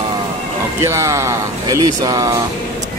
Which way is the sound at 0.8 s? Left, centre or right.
Centre.